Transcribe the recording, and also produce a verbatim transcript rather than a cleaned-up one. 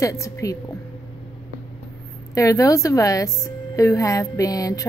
Sets of people. There are those of us who have been